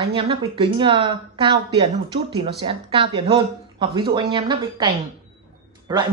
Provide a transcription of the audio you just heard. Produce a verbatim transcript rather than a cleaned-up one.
Anh em lắp cái kính uh, cao tiền hơn một chút thì nó sẽ cao tiền hơn. Hoặc ví dụ anh em lắp cái cành loại.